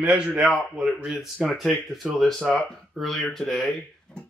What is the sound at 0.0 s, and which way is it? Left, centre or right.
Speech, right.